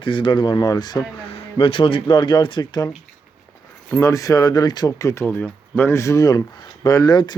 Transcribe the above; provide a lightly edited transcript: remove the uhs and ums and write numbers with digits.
Dizileri var maalesef. Aynen, ne Ve çocuklar gerçekten bunları seyrederek çok kötü oluyor. Ben üzülüyorum. Belli.